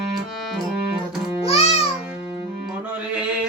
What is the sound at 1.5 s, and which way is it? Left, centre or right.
Music, left.